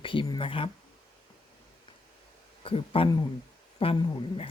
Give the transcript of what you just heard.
พิมพ์นะครับ คือปั้นหุ่นนะ